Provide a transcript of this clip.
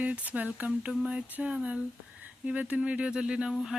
Kids, welcome to my channel. ಇವತ್ತಿನ ವಿಡಿಯೋದಲ್ಲಿ ನಾವು.